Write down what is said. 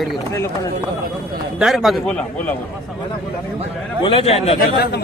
Direct बाजू. बोला बोला बोला, बोलायचं आहे ना.